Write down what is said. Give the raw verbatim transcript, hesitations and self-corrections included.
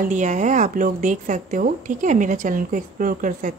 दिया है, आप लोग देख सकते हो, ठीक है। मेरा चैनल को एक्सप्लोर कर सकते।